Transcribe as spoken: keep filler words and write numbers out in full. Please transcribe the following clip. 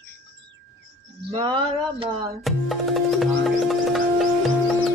मारा मार।